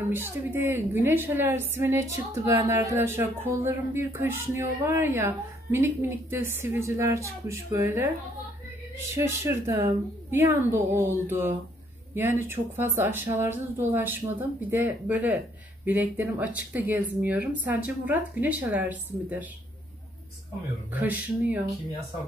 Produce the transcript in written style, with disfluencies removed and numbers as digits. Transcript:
İşte bir de güneş alerjisi mi ne çıktı ben arkadaşlar. Kollarım bir kaşınıyor var ya. Minik minik de sivilceler çıkmış böyle. Şaşırdım. Bir anda oldu. Yani çok fazla aşağılarda da dolaşmadım. Bir de böyle bileklerim açık da gezmiyorum. Sence Murat güneş alerjisi midir? Sanmıyorum ya. Kaşınıyor. Kimyasal.